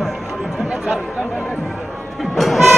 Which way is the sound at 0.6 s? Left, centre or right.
Centre.